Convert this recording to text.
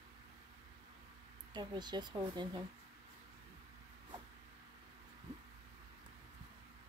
I was just holding him.